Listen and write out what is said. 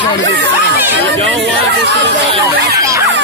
We don't want this to get violent.